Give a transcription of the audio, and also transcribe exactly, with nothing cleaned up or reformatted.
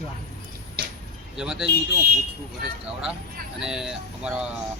જય માતાજી મિત્રો, હું છું પરેશ ચાવડા અને અમારા.